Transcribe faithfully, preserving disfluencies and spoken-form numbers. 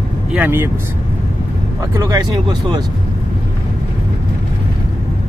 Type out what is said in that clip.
E amigos. Olha que lugarzinho gostoso.